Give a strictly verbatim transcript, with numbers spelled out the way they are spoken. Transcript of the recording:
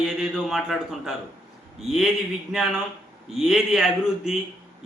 ఏదేదో మాట్లాడుతుంటారు. ఏది విజ్ఞానం, ఏది అభివృద్ధి?